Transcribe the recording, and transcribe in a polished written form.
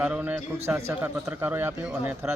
ખૂબ સાથ સહકાર પત્રકારોએ આપ્યો અને થરાદ.